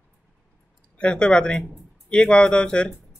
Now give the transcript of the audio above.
अच्छा, कोई बात नहीं। एक बात बताओ सर।